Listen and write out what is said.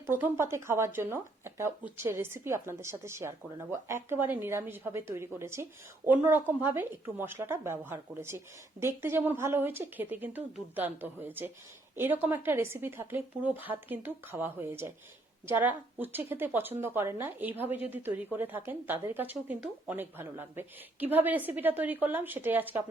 প্রথম পাতে খাওয়ার জন্য একটা উচ্ছের রেসিপি আপনাদের সাথে শেয়ার করে নেব। একেবারে নিরামিষভাবে তৈরি করেছি, অন্যরকমভাবে একটু মশলাটা ব্যবহার করেছি। দেখতে যেমন ভালো হয়েছে, খেতে কিন্তু দুর্দান্ত হয়েছে। এরকম একটা রেসিপি থাকলে পুরো ভাত কিন্তু খাওয়া হয়ে যায়। যারা উচ্ছে খেতে পছন্দ করেন না, এইভাবে যদি তৈরি করে থাকেন তাদের কাছেও কিন্তু অনেক ভালো লাগবে। কিভাবে রেসিপিটা তৈরি করলাম সেটাই আজকে।